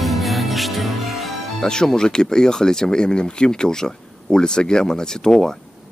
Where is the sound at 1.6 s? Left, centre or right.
Centre.